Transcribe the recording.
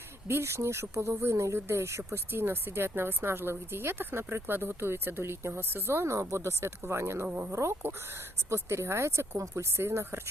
Більш ніж у половини людей, що постійно сидять на виснажливих дієтах, наприклад, готуються до літнього сезону або до святкування Нового року, спостерігається компульсивна харчування.